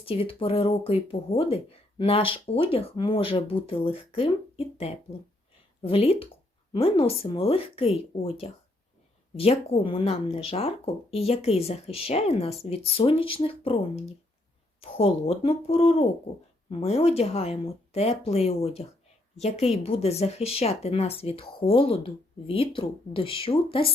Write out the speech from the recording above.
Від пори року і погоди наш одяг може бути легким і теплим. Влітку ми носимо легкий одяг, в якому нам не жарко і який захищає нас від сонячних променів. В холодну пору року ми одягаємо теплий одяг, який буде захищати нас від холоду, вітру, дощу та